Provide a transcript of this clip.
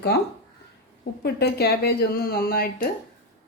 ഉപ്പിട്ട് ക്യാബേജ് ഒന്ന് നന്നായിട്ട്.